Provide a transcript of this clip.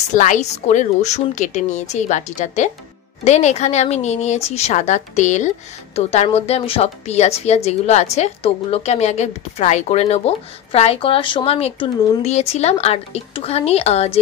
Slice করে রসুন কেটে নিয়েছি এই বাটিটাতে। দেন এখানে আমি নিয়ে নিয়েছি সাদা তেল। তো তার মধ্যে আমি সব পেঁয়াজ ফিয়াজ যেগুলো আছে তো ওগুলোকে আমি আগে ফ্রাই করে নেব। ফ্রাই করার সময় আমি একটু নুন দিয়েছিলাম আর একটুখানি যে